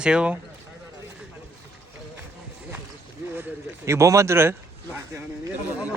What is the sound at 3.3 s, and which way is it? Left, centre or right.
A man's voice, centre.